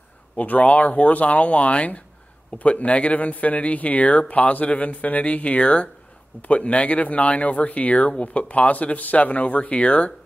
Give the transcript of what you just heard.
We'll draw our horizontal line. We'll put negative infinity here, positive infinity here. We'll put negative 9 over here. We'll put positive 7 over here.